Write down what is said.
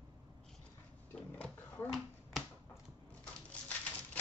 Daniel Carr.